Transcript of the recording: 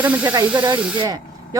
그러면 제가 이거를 이제.